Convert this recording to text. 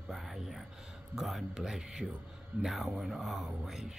Fire. God bless you now and always.